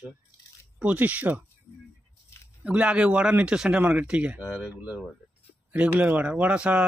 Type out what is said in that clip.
2500। এগুলো আগে অর্ডার নিত সেন্ট্রাল মার্কেট থেকে? Regular order. Regular order, order ছাড়া।